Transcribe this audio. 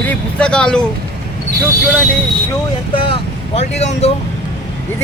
ఇది పుస్తకాలు, షూ చూడండి, షూ ఎంత క్వాలిటీగా ఉందో. ఇది.